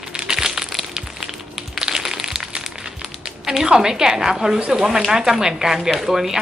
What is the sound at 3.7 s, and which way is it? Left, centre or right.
Speech, centre.